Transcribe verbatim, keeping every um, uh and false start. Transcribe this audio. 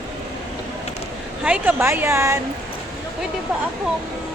Hi, kabayan! Pwede ba akong